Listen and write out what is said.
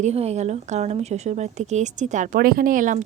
হয়ে গেল, কারণ আমি শ্বশুরবাড়ি থেকে এসেছি, তারপর এখানে এলাম।